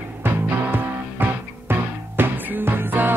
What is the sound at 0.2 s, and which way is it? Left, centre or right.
Music, right.